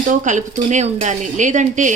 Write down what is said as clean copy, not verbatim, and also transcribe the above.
కలుపుతూనే ఉండాలి, లేదంటే.